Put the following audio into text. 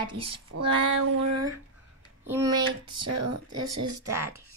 Daddy's flower he made, so this is Daddy's.